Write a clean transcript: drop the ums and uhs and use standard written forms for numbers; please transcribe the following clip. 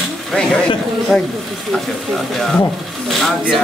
Venga, venga. Venga. Andiamo. Andiamo.